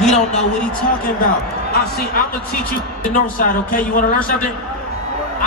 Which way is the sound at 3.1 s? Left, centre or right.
Left.